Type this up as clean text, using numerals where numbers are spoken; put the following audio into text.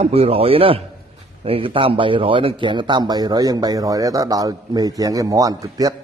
700ណា គេតាម 300 នឹងជាងតាម 300 យើង 300 ដែរទៅដល់មេជាងគេមកអានគិតទៀត។